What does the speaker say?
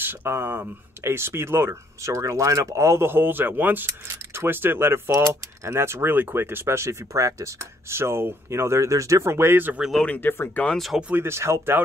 A speedloader. So we're going to line up all the holes at once, twist it, let it fall, and that's really quick, especially if you practice. So, you know, there's different ways of reloading different guns. Hopefully this helped out.